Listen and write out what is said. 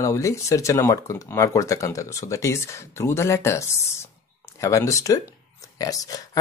ನಾವು ಇಲ್ಲಿ ಸರ್ಚನ್ನು ಮಾಡ್ಕೊಳ್ತಕ್ಕಂಥದ್ದು. So that is through the letters. Have understood? Yes.